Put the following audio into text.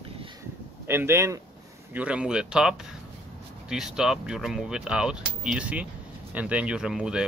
And then you remove the top, this top, you remove it out easy, and then you remove the